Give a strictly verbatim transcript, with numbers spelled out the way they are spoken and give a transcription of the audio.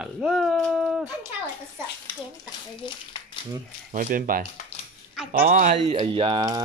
了。看看我的手变白了。嗯，我会变白。哦，哎呀。